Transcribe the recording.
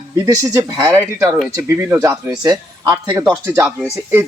বিদেশি যে ভ্যারাইটিটা রয়েছে, বিভিন্ন জাত রয়েছে, 8 থেকে 10টি জাত রয়েছে, এই।